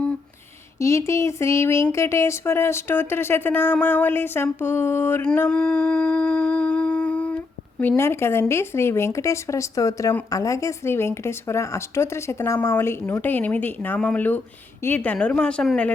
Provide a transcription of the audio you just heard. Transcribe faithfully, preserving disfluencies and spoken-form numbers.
ఇది శ్రీ వెంకటేశ్వర అష్టోత్తర శతనామావళి సంపూర్ణం. విన్నారు కదండి శ్రీ వెంకటేశ్వర స్తోత్రం, అలాగే శ్రీ వెంకటేశ్వర అష్టోత్తర శతనామావళి నూట ఎనిమిది నామములు ఈ ధనుర్మాసం నెల.